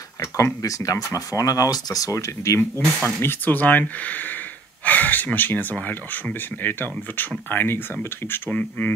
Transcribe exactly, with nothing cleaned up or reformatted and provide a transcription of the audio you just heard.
Da kommt ein bisschen Dampf nach vorne raus. Das sollte in dem Umfang nicht so sein. Die Maschine ist aber halt auch schon ein bisschen älter und wird schon einiges an Betriebsstunden.